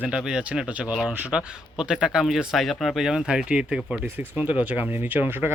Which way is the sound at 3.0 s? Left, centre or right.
Centre.